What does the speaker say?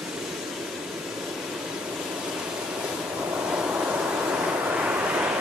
(no speech)